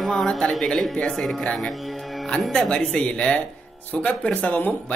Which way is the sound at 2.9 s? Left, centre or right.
Left.